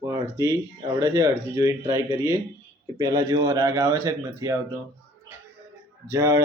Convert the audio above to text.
પણ અડધી આવડે છે, અડધી જોઈને ટ્રાય કરીએ કે પહેલાં જેવો રાગ આવે છે કે નથી આવતો. જળ.